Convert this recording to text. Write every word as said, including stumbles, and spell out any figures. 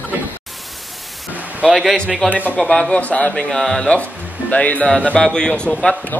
Okay guys, may konting pagbabago sa aming uh, loft dahil uh, nabago yung sukat, no?